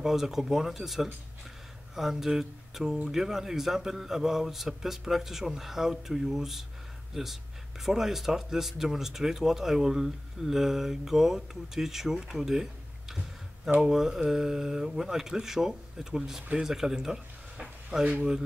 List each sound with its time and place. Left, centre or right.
0.0 s speech: centre
13.8 s speech: centre